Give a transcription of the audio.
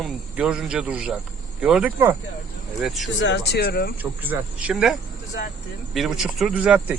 Görünce duracak. Gördük mü? Gördüm. Evet, şöyle bak. Düzeltiyorum. Çok güzel. Şimdi Düzelttim. 1,5 tur düzelttik.